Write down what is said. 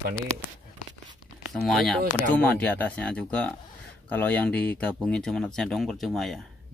Semuanya percuma di atasnya juga. Kalau yang digabungin cuma atasnya dong percuma ya.